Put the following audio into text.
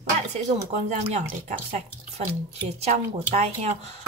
Các bạn sẽ dùng một con dao nhỏ để cạo sạch phần phía trong của tai heo.